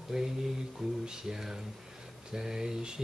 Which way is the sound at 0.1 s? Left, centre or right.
Centre.